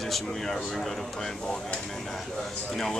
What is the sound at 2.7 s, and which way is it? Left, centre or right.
Speech, centre.